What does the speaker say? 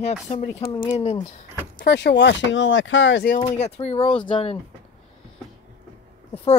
We have somebody coming in and pressure washing all our cars. They only got 3 rows done in the first.